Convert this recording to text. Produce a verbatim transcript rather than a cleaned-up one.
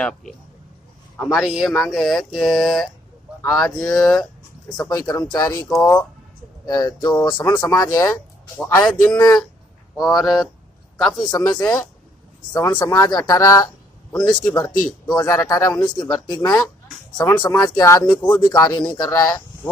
आपकी? हमारी ये मांग है कि आज सफाई कर्मचारी को जो सवर्ण समाज है वो आए दिन और काफ़ी समय से सवर्ण समाज अठारह उन्नीस की भर्ती दो हज़ार अठारह उन्नीस की भर्ती में सवर्ण समाज के आदमी कोई भी कार्य नहीं कर रहा है।